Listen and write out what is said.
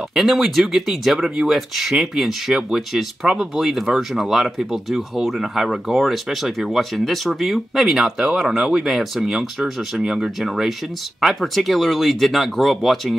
And then we do get the WWF Championship, which is probably the version a lot of people do hold in a high regard, especially if you're watching this review. Maybe not, though. I don't know. We may have some youngsters or some younger generations. I particularly did not grow up watching